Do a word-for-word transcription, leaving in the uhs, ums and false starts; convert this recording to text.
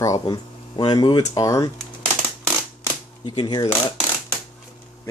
Problem. When I move its arm, you can hear that.